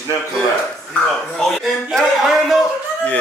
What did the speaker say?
Them collab. Oh, in Atlanta?